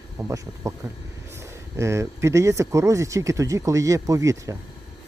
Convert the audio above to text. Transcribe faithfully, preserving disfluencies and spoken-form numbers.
О, бачимо, поки. Е, Піддається корозії тільки тоді, коли є повітря.